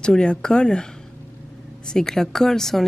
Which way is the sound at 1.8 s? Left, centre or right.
Centre.